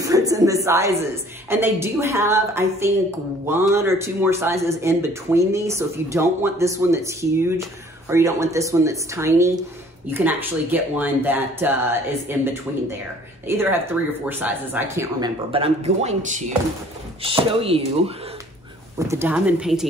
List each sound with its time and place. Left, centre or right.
0.0 s a woman's voice: centre
18.9 s speech: centre